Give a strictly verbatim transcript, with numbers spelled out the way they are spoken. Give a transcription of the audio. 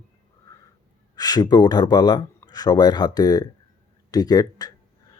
শিপে ওঠার পালা, সবার হাতে টিকিট।